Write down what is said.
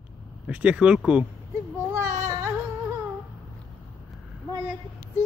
Ještě chvilku. Ty vole. Má nějaký.